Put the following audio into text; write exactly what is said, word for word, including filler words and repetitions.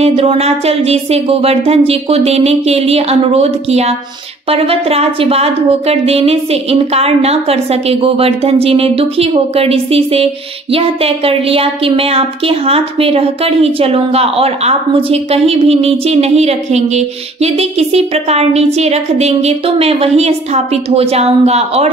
द्रोणाचल जी से गोवर्धन जी को देने के लिए अनुरोध किया। पर्वतराज बाध्य होकर देने से इनकार न कर सके। गोवर्धन जी ने दुखी होकर ऋषि से यह तय कर लिया कि मैं आपके हाथ में रहकर ही चलूंगा और आप मुझे कहीं भी नीचे नहीं रखेंगे। यदि किसी प्रकार नीचे रख देंगे तो मैं वहीं स्थापित हो जाऊंगा और।